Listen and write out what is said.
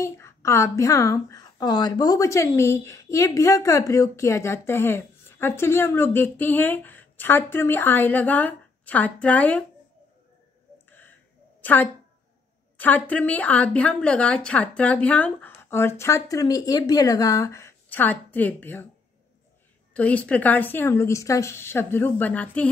आभ्याम और बहुवचन में एभ्य का प्रयोग किया जाता है। अब चलिए हम लोग देखते हैं, छात्र में आय लगा छात्राय, छात्र में आभ्याम लगा छात्राभ्याम और छात्र में एभ्य लगा छात्रेभ्य। तो इस प्रकार से हम लोग इसका शब्द रूप बनाते हैं।